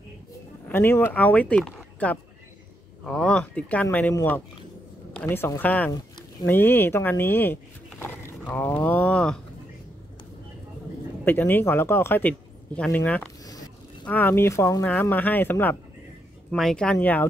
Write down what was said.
อันนี้เอาไว้ติดกับ อ๋อ ติดก้านไม้ในหมวก อันนี้สองข้าง นี่ต้องอันนี้ อ๋อ ติดอันนี้ก่อนแล้วก็ค่อยติดอีกอันหนึ่งนะ มีฟองน้ำมาให้สำหรับไม้ก้านยาว